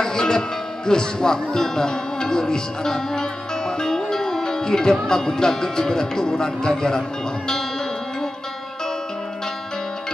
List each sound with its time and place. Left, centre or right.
0.0 s speech: left
3.8 s music: centre
5.0 s speech: left